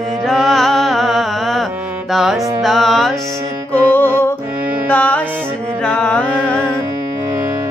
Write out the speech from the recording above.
Das Das को दासरा।